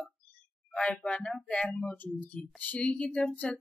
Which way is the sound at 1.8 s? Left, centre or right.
Left.